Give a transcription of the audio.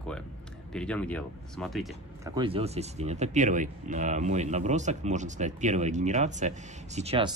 Перейдем к делу. Смотрите, какое сделал себе сиденье. Это первый мой набросок, можно сказать, первая генерация. Сейчас.